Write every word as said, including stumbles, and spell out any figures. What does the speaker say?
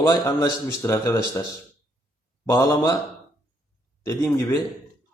Olay anlaşılmıştır arkadaşlar. Bağlama dediğim gibi.